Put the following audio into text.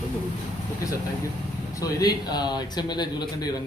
జరుగుతుంది. Okay sir, thank you. So ఇది ex-MLA Julakanti.